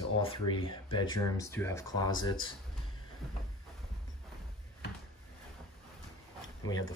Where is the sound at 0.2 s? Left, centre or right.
Centre.